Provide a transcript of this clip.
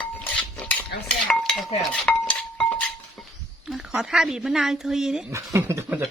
เอาแซ่บ เอาแซ่บ ขอท่าบีบมะนาวอีกทีดิ มันจะ